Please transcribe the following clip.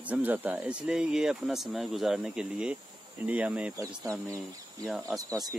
जम जाता है। इसलिए ये अपना समय गुजारने के लिए इंडिया में, पाकिस्तान में या आसपास के।